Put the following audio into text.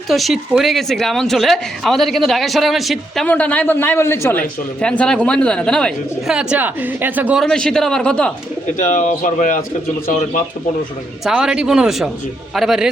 তো শীত পড়ে গেছে গ্রাম অঞ্চলে, আমাদের কিন্তু ঢাকা শহরে এখন শীত তেমনটা নাই নাই বললে চলে, ফ্যান ছাড়া ঘুমানো যায় না, তাই না ভাই? আচ্ছা আচ্ছা, গরমের শীতের আবার কত? এটা অফার ভাই আজকের জন্য চাওয়ার মাত্র 1500 টাকা। চাওয়ার এটি 1500। আরে ভাই।